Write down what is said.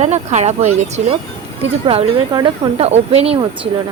না খারাপ হয়ে গেছিলো, কিছু প্রবলেমের কারণে ফোনটা ওপেনই হচ্ছিল না।